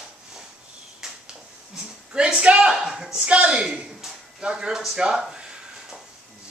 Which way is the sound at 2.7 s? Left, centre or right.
Centre.